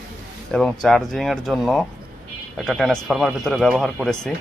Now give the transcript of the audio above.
এবং চার্জিংয়ের জন্য একটা ট্রান্সফরমার ভিতরে ব্যবহার করেছি।